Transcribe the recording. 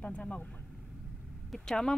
Dann sind wir ab. Jetzt schauen wir.